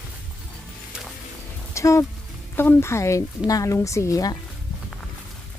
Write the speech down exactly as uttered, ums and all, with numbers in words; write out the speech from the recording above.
ชอบต้นไผ่นาลุงศรีอะ